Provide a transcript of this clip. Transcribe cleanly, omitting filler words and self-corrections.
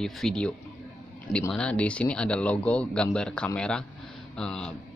Video, dimana di sini ada logo gambar kamera.